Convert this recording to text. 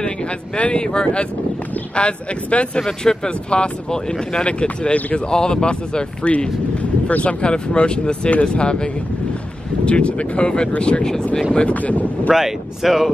As many or as expensive a trip as possible in Connecticut today because all the buses are free for some kind of promotion the state is having due to the COVID restrictions being lifted. Right. So